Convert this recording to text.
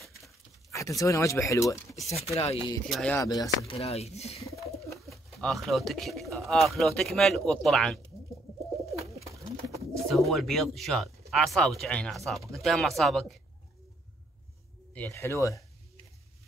حتى نسوي لنا وجبة حلوة. السنتلايت يا يابا يا سنتلايت. اخ لو تكمل وطلعن. هسه هو البيض شال. أعصابك عين أعصابك، انت هم أعصابك هي الحلوة.